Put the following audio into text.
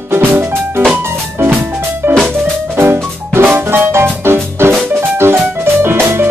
(no speech)